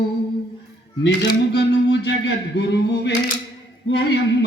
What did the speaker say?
నిజముగ నువ్వు జగద్గురువువే ఓయమ్మ.